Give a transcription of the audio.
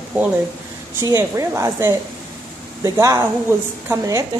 Pulling, she had realized that the guy who was coming after